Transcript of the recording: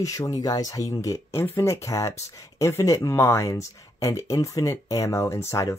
Showing you guys how you can get infinite caps, infinite mines, and infinite ammo inside of